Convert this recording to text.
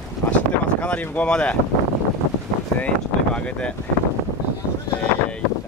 走ってます。かなり向こうまで。全員ちょっと今上げて、